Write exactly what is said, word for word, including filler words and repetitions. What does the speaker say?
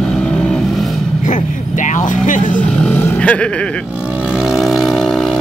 Dallas.